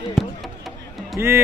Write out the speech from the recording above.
И.